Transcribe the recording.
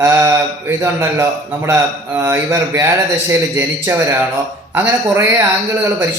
ഇതുണ്ടല്ലോ നമ്മുടെ ഇവർ വ്യാഴദശയിൽ ജനിച്ചവരാണോ, അങ്ങനെ കുറേ ആംഗിളുകൾ.